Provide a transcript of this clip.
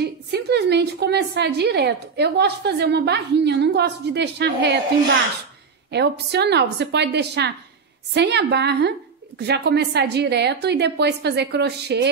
Simplesmente começar direto. Eu gosto de fazer uma barrinha, eu não gosto de deixar reto embaixo. É opcional, você pode deixar sem a barra, já começar direto e depois fazer crochê.